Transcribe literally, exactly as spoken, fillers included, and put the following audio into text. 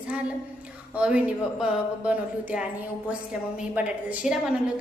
झालं. अ, भेंडी ब- ब- बनवली होती आणि उपवास असल्यामुळे मी बटाट्याचा शिरा बनवला होता.